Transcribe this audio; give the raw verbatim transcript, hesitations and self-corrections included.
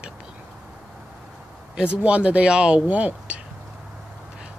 It's one that they all want.